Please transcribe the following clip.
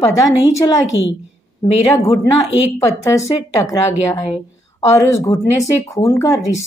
पता नहीं चला कि मेरा घुटना एक पत्थर से टकरा गया है और उस घुटने से खून का।